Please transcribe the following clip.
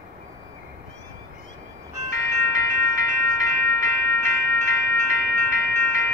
(no speech)